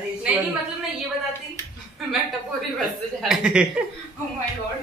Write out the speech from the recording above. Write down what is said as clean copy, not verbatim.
नहीं, मतलब मैं ये बताती, मैं टपोरी बस से जा रही हूँ। Oh my God.